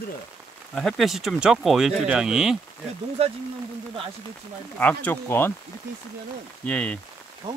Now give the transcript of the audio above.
햇볕이 좀 적고 일조량이. 그 농사 짓는 분들은 아시겠지만 이렇게 악조건. 이렇게 있으면은 예.